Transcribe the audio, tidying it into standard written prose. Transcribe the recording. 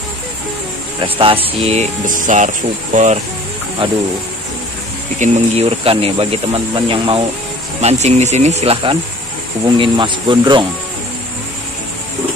Prestasi besar, super. Aduh, bikin menggiurkan nih. Bagi teman-teman yang mau mancing di sini silahkan hubungin Mas Gondrong.